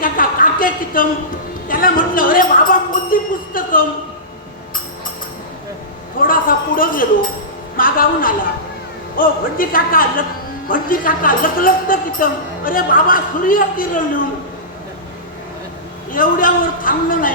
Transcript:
काका काके कितम. त्याला म्हटलं, अरे बाबा, कोणती पुस्तकम? थोडासा पुढं गेलो, मागावून आला, ओ भटजी काका, भटजी काका लकलकत कितम. अरे बाबा, सूर्य किरण. एवढ्यावर थांबलं नाही.